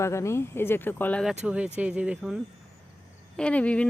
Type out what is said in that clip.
বাগানে এই যে একটা কলা গাছও হয়েছে, এই যে দেখুন এখানে বিভিন্ন।